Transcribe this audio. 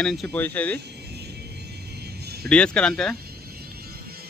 నుంచి పోయేసేది డిఎస్కర్ అంతే.